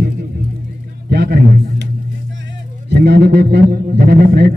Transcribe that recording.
क्या करेंगे? छिंदगांव के कोर्ट पर जबरदस्त रेड।